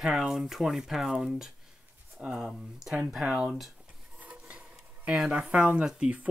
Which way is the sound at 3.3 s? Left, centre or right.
Centre.